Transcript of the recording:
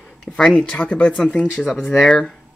If I need to talk about something, she's always there.